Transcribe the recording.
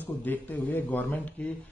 को देखते हुए गवर्नमेंट की।